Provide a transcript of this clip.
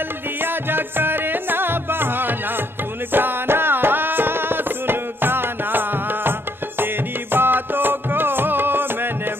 जल्दी आजा करे ना बहाना। सुन काना, सुन काना, तेरी बातों को मैंने।